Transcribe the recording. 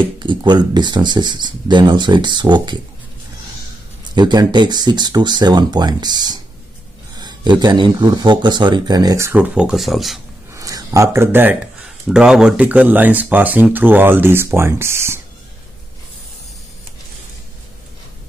Equal distances, then also it's okay. You can take 6 to 7 points. You can include focus or you can exclude focus also. After that, draw vertical lines passing through all these points.